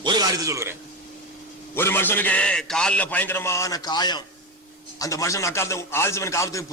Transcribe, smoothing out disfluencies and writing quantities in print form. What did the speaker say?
ஒரு காரியத்தை சொல்லுறேன். ஒரு மனுஷனுக்கு காலில் பயங்கரமான காயம். அந்த மனுஷன் அக்காலத்து ஆதிசவன் காலத்துக்கு.